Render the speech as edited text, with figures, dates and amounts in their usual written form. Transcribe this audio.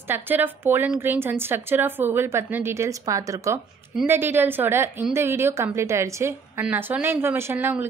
Structure of pollen grains and structure of ovule பற்றின details பார்த்துருக்கோம். இந்த டீட்டெயில்ஸோட இந்த வீடியோ கம்ப்ளீட் ஆயிடுச்சு. அண்ட் நான் சொன்ன இன்ஃபர்மேஷன்லாம் உங்களுக்கு.